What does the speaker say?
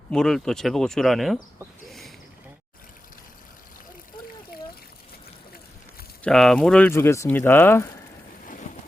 물을 또 재보고 주라네요. 자, 물을 주겠습니다.